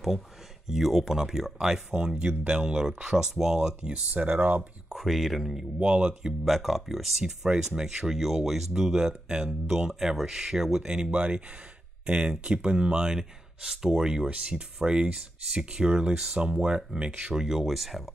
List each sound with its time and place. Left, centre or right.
0.7 s speech: centre
2.2 s speech: right
4.8 s speech: centre
5.8 s speech: right; by 18.1 s centre